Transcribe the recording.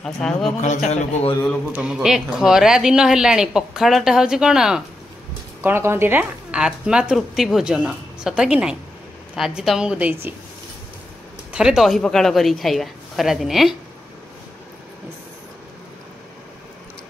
ଆଉ ସାହୁ ବାବୁଙ୍କର ଚକଟା। ଏ ଖରା ଦିନ ହେଲାଣି, ପଖାଳଟା ହେଉଛି କ'ଣ କହନ୍ତି ଏଇଟା, ଆତ୍ମା ତୃପ୍ତି ଭୋଜନ, ସତ କି ନାହିଁ? ଆଜି ତମକୁ ଦେଇଛି, ଥରେ ଦହି ପଖାଳ କରିକି ଖାଇବା ଖରା ଦିନେ।